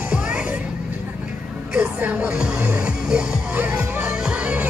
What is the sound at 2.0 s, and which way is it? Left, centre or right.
Music, right.